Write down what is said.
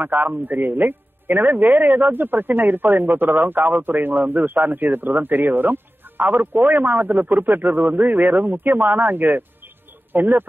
காரணம் தெரியவில்லை. எனவே வேற ஏதாச்சும் பிரச்சனை இருப்பது என்பது தொடர்பாக காவல்துறையினர் வந்து விசாரணை செய்த பிறகுதான் தெரிய வரும். அவர் கோவை மாநிலத்தில் பொறுப்பேற்றது வந்து வேற எதுவும் முக்கியமான அங்கு எந்த